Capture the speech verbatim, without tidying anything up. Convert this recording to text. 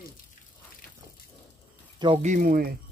Chogi mue.